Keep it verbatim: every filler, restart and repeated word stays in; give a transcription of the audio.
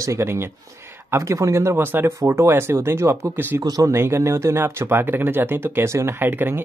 कैसे करेंगे। आपके फ़ोन के अंदर बहुत सारे फोटो ऐसे होते हैं जो आपको किसी को शो नहीं करने होते, उन्हें आप छुपा के रखना चाहते हैं, तो कैसे उन्हें हाइड करेंगे।